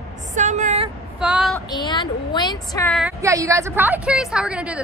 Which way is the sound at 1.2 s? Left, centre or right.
Centre.